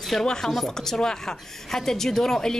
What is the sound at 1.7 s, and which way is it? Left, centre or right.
Speech, centre.